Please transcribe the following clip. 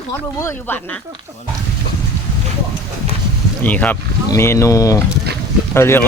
ฮ้อนเวอร์อยู่บ้านนะ นี่ครับ เมนูเขาเรียก